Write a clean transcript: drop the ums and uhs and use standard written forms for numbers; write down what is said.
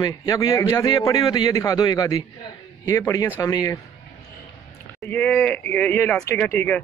में या ये जैसे ये पड़ी हुई है तो ये दिखा दो एक आधी, ये पड़ी है सामने, ये इलास्टिक है, ठीक है।